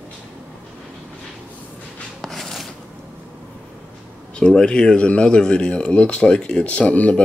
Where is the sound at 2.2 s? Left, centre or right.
Centre.